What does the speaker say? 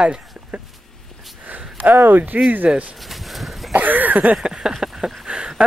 Oh, Jesus.